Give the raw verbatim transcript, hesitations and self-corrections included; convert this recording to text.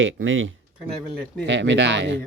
ล็กนี่ ข้างในเป็นเหล็กนี่ แทะไม่ได้ นี่